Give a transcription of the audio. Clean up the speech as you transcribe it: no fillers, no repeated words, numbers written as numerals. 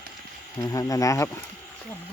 นะฮะนานะครับ